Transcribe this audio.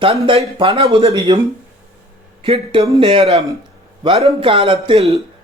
தந்தை பண உதவியும் கிட்டும் நேரம். வரும் காலத்தில்.